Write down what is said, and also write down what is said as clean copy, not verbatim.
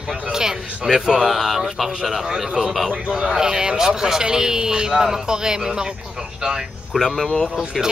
כן. מאיפה המשפחה שלך? מאיפה הם באו? המשפחה שלי במקור ממרוקו. כולם ממרוקו? כאילו?